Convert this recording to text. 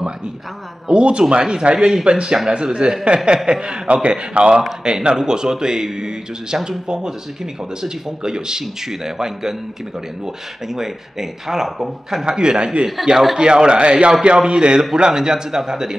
满意。当然了，屋主满意才愿意分享的，是不是？OK，好啊，那如果说对于就是乡村风或者是 Kimiko 的设计风格有兴趣呢，欢迎跟 Kimiko 联络。因为她老公看她越来越妖娇了，妖娇咪的，不让人家知道她的联。